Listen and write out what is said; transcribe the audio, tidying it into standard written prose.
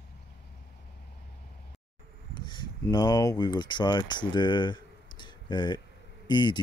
Now we will try to the ED.